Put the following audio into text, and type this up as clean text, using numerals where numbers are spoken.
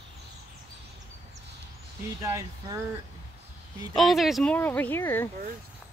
He died first. Oh, there's more over here. First.